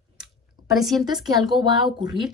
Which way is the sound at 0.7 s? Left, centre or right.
Centre.